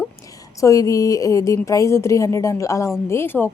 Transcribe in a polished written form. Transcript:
So ఇది దీని price 300 అలా ఉంది. సో.